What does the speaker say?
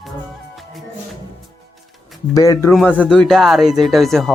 Bedroom আছে দুইটা, আর এই যে এটা হচ্ছে।